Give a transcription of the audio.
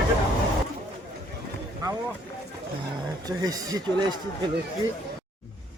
চলে এসছি, চলে এসছি, চলে এসছি।